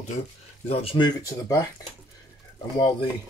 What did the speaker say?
I'll do is I'll just move it to the back, and while the